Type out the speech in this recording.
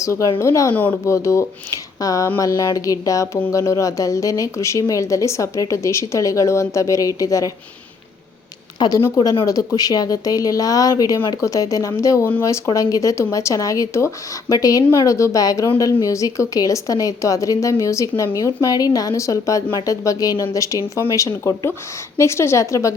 ಹಸುಗಳನ್ನು ನಾವು ನೋಡ್ಬೋದು. ಮಲೆನಾಡು ಗಿಡ್ಡ, ಪುಂಗನೂರು, ಅದಲ್ಲದೆ ಕೃಷಿ ಮೇಳದಲ್ಲಿ ಸಪ್ರೇಟು ದೇಶಿ ತಳಿಗಳು ಅಂತ ಬೇರೆ ಇಟ್ಟಿದ್ದಾರೆ. ಅದನ್ನು ಕೂಡ ನೋಡೋದಕ್ಕೆ ಖುಷಿ ಆಗುತ್ತೆ. ಇಲ್ಲೆಲ್ಲ ವೀಡಿಯೋ ಮಾಡ್ಕೋತಾ ಇದ್ದೆ. ನಮ್ಮದೇ ಓನ್ ವಾಯ್ಸ್ ಕೊಡೋಂಗಿದ್ರೆ ತುಂಬ ಚೆನ್ನಾಗಿತ್ತು. ಬಟ್ ಏನು ಮಾಡೋದು, ಬ್ಯಾಕ್ಗ್ರೌಂಡಲ್ಲಿ ಮ್ಯೂಸಿಕ್ಕು ಕೇಳಿಸ್ತಾನೆ ಇತ್ತು. ಅದರಿಂದ ಮ್ಯೂಸಿಕ್ನ ಮ್ಯೂಟ್ ಮಾಡಿ ನಾನು ಸ್ವಲ್ಪ ಮಠದ ಬಗ್ಗೆ ಇನ್ನೊಂದಷ್ಟು ಇನ್ಫಾರ್ಮೇಷನ್ ಕೊಟ್ಟು ನೆಕ್ಸ್ಟು ಜಾತ್ರೆ ಬಗ್ಗೆ.